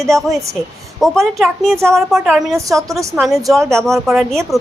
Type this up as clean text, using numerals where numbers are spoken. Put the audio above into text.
দেওয়া হয়েছে। ওপারে ট্রাক নিয়ে যাওয়ার পর টার্মিনাস চত্বরে স্নানের জল ব্যবহার করা নিয়ে।